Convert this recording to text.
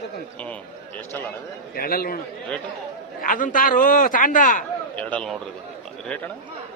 ಎಷ್ಟಲ್ಲ ಅಣ್ಣ ಇದು? ಎರಡಲ್ಲ ನೋಡ. ರೇಟ್? ಅದನ್ ತಾರು ಸಾಂಡ. ಎರಡಲ್ಲ ನೋಡ್ರಿ ಇದು. ರೇಟ್ ಅಣ್ಣ?